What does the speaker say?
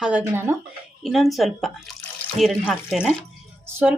ಹಾಗಾಗಿ ನಾನು ಇನ್ನೊಂದು ಸ್ವಲ್ಪ ನೀರನ್ನು ಹಾಕ್ತೇನೆ. ಸ್ವಲ್ಪ.